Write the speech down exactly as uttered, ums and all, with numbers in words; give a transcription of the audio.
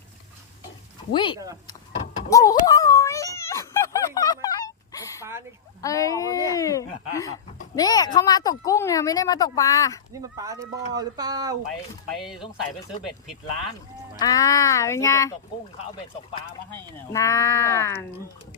วิโอ้โหย ปลานี่ เอ้ยนี่เขามาตกกุ้งเนี่ยไม่ได้มาตกปลา นี่มันปลาในบ่อหรือเปล่า ไปไปสงสัยไปซื้อเบ็ดผิดร้าน อ่าเป็นไง ซื้อเบ็ดตกกุ้งเขาเอาเบ็ดตกปลามาให้เนี่ย นาน